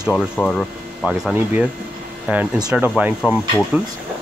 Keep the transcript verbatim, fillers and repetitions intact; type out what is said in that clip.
Dollars for Pakistani beer. And instead of buying from hotels,